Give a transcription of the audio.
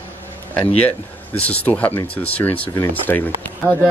And yet, this is still happening to the Syrian civilians daily.